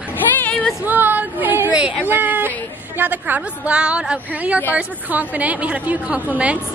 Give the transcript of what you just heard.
Hey, Ava's Vlog! We did great. Everybody did great. Yeah, the crowd was loud. Apparently our bars were confident. We had a few compliments.